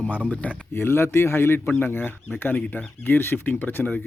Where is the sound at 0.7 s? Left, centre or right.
Left.